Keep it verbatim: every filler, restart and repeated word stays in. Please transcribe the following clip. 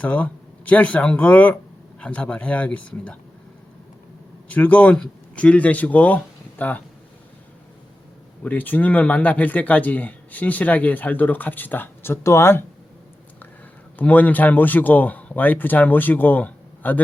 젤스 한 사발 해야겠습니다. 즐거운 주일 되시고 이따 우리 주님을 만나 뵐 때까지 신실하게 살도록 합시다. 저 또한 부모님 잘 모시고 와이프 잘 모시고 아들.